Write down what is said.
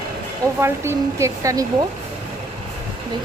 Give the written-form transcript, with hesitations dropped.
Ovaltine কেকটা নিব।